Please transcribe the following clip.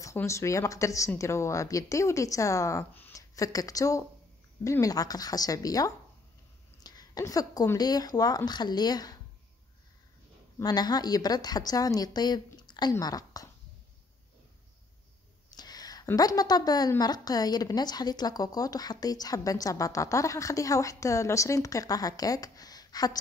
سخون شوية، ما قدرتش نديرو بيدي، وليت فككته بالملعقه الخشبية. نفكو مليح ونخليه معناها يبرد حتى يطيب المرق. من بعد ما طاب المرق يا البنات حليت la cocotte وحطيت حبه نتاع بطاطا، راح نخليها واحد 20 دقيقة هكاك حتى.